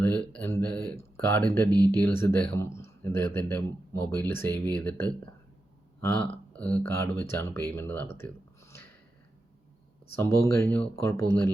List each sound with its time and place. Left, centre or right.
0.0 s speech: centre
1.7 s speech: centre
2.0 s speech: centre
10.2 s speech: centre